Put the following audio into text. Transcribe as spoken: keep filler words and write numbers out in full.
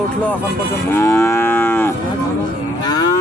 উঠলো এখন পর্যন্ত?